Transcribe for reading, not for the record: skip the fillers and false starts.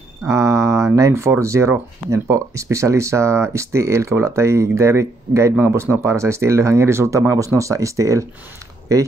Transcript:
940. Yan po, especially sa STL, kay wala tay direct guide mga boss no para sa STL. Hangin resulta mga boss no sa STL. Okay.